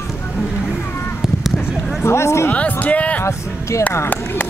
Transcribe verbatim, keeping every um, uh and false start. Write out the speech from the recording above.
ナイスキー。あ、すっげえな。